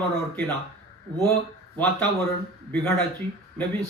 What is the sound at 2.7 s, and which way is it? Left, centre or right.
Speech, centre.